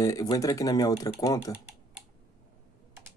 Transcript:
Eu vou entrar aqui na minha outra conta.